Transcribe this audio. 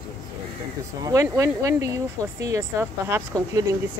Thank you so much. When do you foresee yourself perhaps concluding this?